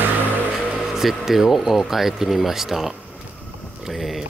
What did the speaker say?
設定を変えてみました。